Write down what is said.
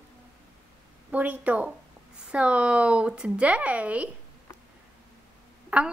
Burrito. So today I'm